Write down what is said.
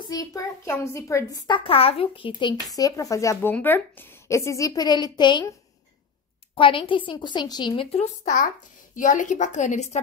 Zíper, que é um zíper destacável, que tem que ser pra fazer a bomber. Esse zíper, ele tem 45 centímetros, tá? E olha que bacana, eles trabalham.